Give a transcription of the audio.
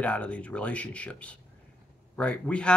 Out of these relationships, right? We